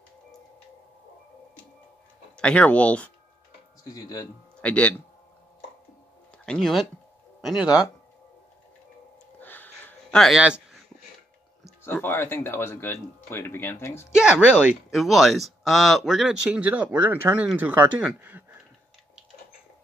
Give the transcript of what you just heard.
I hear a wolf. That's because you did. I did. I knew it. I knew that. Alright, guys. So far, I think that was a good way to begin things. Yeah, really. It was. We're going to change it up. We're going to turn it into a cartoon.